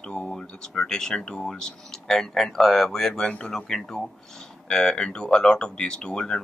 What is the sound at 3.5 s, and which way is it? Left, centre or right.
Speech, centre.